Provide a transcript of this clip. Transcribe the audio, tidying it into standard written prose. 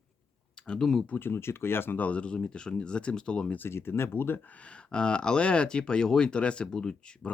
Думаю, Путіну чітко, ясно дали зрозуміти, що за цим столом він сидіти не буде. Але, типа, його інтереси будуть.